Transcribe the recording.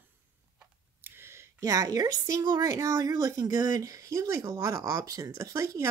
Yeah, you're single right now. You're looking good. You have like a lot of options. I feel like you